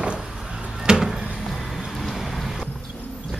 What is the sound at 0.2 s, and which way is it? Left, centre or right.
Music, centre.